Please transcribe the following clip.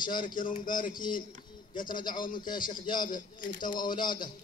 مشاركين ومباركين، جتنا دعوة منك يا شيخ جابر أنت وأولاده.